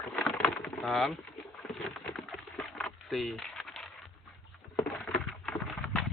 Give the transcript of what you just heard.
สาม สี่